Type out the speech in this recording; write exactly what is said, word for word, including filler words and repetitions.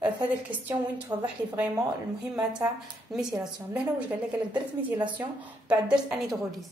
في هذه ال question وين توضح لي vraiment المهمة تاع ال méthylation. لهنا واش قال لك؟ قال لك درت méthylation، بعد درت une hydrolyse.